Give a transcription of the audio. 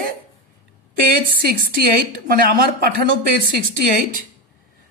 Page 68, মানে আমার পাঠানো পেজ 68।